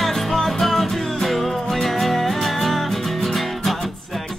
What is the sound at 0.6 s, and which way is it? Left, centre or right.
Music, centre.